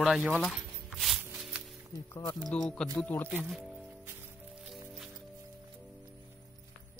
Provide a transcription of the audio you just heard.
थोड़ा ये वाला एक आध दो कद्दू तोड़ते हैं।